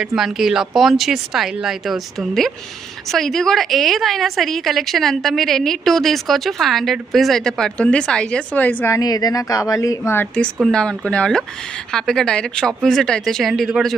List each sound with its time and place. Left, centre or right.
0.1 s a woman's voice: centre
7.8 s speech: centre
8.5 s a woman's voice: left
9.0 s speech: left
10.0 s a woman's voice: left
10.7 s speech: centre